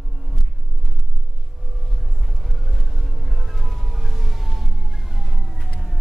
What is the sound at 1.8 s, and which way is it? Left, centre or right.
Vehicle, centre.